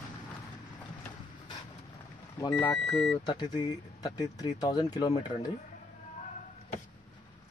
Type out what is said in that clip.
1,33,000 kilometre అండి.